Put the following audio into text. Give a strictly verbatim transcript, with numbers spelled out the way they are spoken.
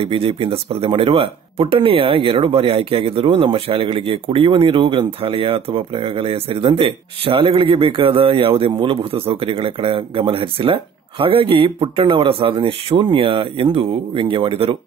ಬಿಜೆಪಿಯಿಂದ ಸ್ಪರ್ಧೆ ಮಾಡಿರುವ ಪುಟ್ಟಣ್ಣಯ್ಯ ಎರಡು ಬಾರಿ ಆಯ್ಕೆಯಾಗಿದ್ದರೂ ನಮ್ಮ ಶಾಲೆಗಳಿಗೆ ಕುಡಿಯುವ ನೀರು, ಗ್ರಂಥಾಲಯ ಅಥವಾ ಪ್ರಯೋಗಾಲಯ ಸೇರಿದಂತೆ ಶಾಲೆಗಳಿಗೆ ಬೇಕಾದ ಯಾವುದೇ ಮೂಲಭೂತ ಸೌಕರ್ಯಗಳ ಕಡೆ ಗಮನಹರಿಸಿಲ್ಲ. ಹಾಗಾಗಿ ಪುಟ್ಟಣ್ಣ ಅವರ ಸಾಧನೆ ಶೂನ್ಯ ಎಂದು ವ್ಯಂಗ್ಯವಾಡಿದರು.